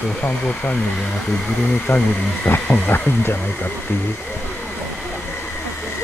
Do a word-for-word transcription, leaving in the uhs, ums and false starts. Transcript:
お散歩チャンネルじゃなくてグルメチャンネルにした方がいいんじゃないかっていう。